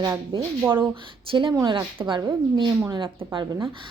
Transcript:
রাখবে, বড় ছেলে মনে রাখতে পারবে, মেয়ে মনে রাখতে পারবে না।